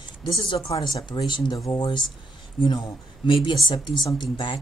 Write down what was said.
This is a card of separation, divorce, you know, maybe accepting something back.